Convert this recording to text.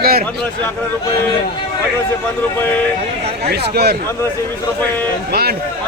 1511 रुपये, 1515 रुपये. 20 कर. 1520 रुपये. मांड.